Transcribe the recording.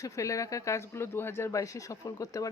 ফেলে রাখা কাজগুলো 2022-এ সফল করতে পারে।